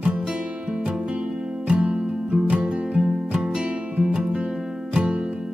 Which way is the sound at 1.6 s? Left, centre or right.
Right.